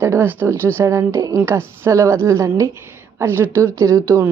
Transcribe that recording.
ఇత్తడి వస్తువులు చూసాడంటే ఇంకా అస్సలు వదలదండి, వాటి చుట్టూరు తిరుగుతూ.